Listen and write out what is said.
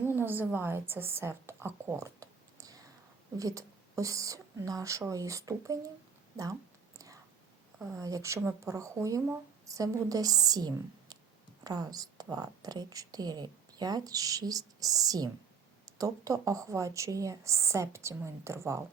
Називається септ-акорд? Від ось нашої ступені, да? Якщо ми порахуємо, це буде 7. Раз, два, три, чотири, п'ять, шість, сім. Тобто охвачує септіму інтервал.